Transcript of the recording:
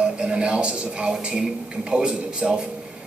An analysis of how a team composes itself.